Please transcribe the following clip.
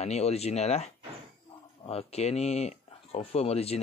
Ni original lah. Okey, ni confirm original.